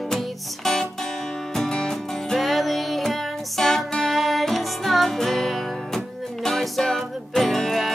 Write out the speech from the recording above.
Beats. Barely hearing sound that is not there. The noise of the bitter.